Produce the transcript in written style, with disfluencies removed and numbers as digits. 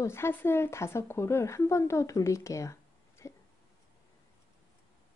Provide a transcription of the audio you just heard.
사슬 5코를 한 번 더 돌릴게요.